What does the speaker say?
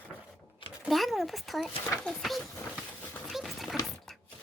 내한 공연 포스터에 사인 포스터를 받았습니다.